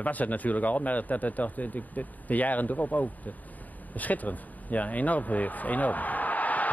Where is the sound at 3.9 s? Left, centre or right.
Left.